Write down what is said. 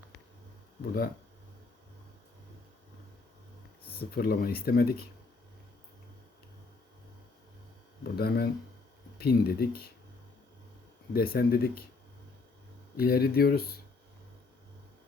Burada sıfırlama istemedik. Burada hemen pin dedik. Desen dedik. İleri diyoruz.